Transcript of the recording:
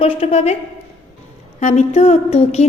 কষ্ট পাবে? আমি তো তোকে।